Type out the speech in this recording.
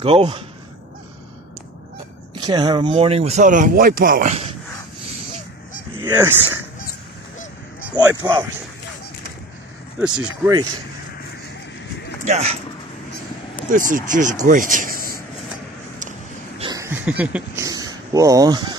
Go. You can't have a morning without a wipeout. Yes. Wipeout. This is great. Yeah. This is just great. Well,